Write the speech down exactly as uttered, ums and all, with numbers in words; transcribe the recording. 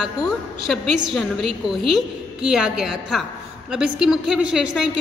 लागू छब्बीस जनवरी को ही किया गया था। अब इसकी मुख्य विशेषताएं।